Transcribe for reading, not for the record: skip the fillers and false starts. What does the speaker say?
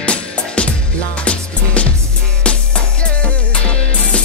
Lawrence Pierce.